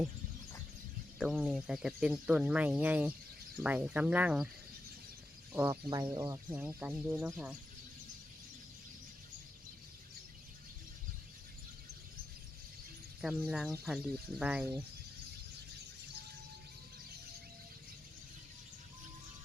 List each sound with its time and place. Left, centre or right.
1.2 s speech: centre
5.5 s speech: centre
13.2 s speech: centre